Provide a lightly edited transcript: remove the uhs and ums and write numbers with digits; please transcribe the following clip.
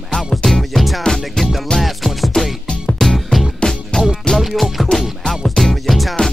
I was giving you time to get the last one straight. Oh, blow your cool, man. I was giving you time.